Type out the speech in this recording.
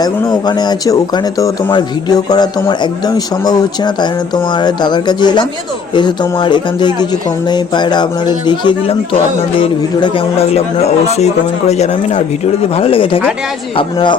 এখনও ওখানে আছে। ওখানে তো তোমার ভিডিও করা তোমার একদমই সম্ভব হচ্ছে না, তাই জন্য তোমার দাদার কাছে এলাম। এসে তোমার এখান থেকে কিছু কম দামি পায়রা আপনাদের দেখিয়ে দিলাম। তো আপনাদের ভিডিওটা কেমন লাগলো আপনারা অবশ্যই কমেন্ট করে জানাবেন। আর ভিডিওটা যদি ভালো লেগে থাকে আপনারা